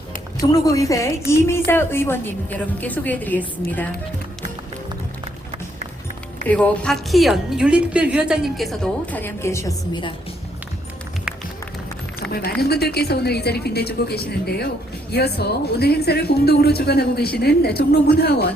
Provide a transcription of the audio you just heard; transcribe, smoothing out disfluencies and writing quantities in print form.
종로구의회 이미자 의원님 여러분께 소개해드리겠습니다. 그리고 박희연 윤리특별위원장님께서도 자리 함께 해주셨습니다. 정말 많은 분들께서 오늘 이 자리 빛내주고 계시는데요. 이어서 오늘 행사를 공동으로 주관하고 계시는 종로문화원.